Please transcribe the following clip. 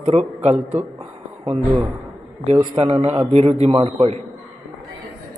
ಕಲಿತು ಒಂದು ದೇವಸ್ಥಾನನ ಅಭಿವೃದ್ಧಿ ಮಾಡ್ಕೊಳ್ಳಿ.